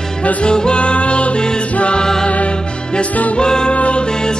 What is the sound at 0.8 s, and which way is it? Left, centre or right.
Music, left.